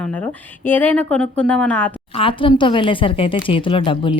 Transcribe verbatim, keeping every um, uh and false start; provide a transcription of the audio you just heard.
ఉన్నారు. ఏదైనా కొనుక్కుందామని ఆత్రంతో వెళ్ళేసరికి అయితే చేతిలో డబ్బులు.